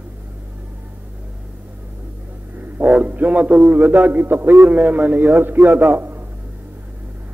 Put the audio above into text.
और जुमातुल विदा की तकरीर में मैंने यह अर्ज़ किया था।